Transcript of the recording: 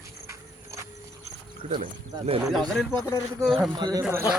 అందరూ వెళ్ళిపోతున్నారు ఎందుకు?